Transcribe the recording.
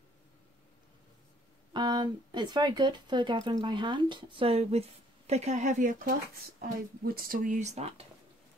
It's very good for gathering by hand, so with thicker, heavier cloths I would still use that.